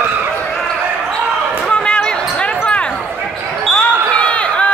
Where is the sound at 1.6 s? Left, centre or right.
Centre.